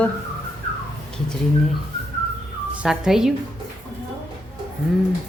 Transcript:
ખીચડીને શાક થઈ ગયું.